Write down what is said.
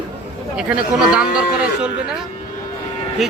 এখানে কোনো দাম দর করা চলবে না।